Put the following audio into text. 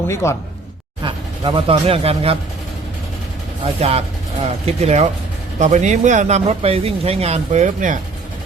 รงนี้ก่อน อ่ะเรามาต่อเนื่องกันครับ จากคลิปที่แล้ว ต่อไปนี้เมื่อนำรถไปวิ่งใช้งานปุ๊บเนี่ย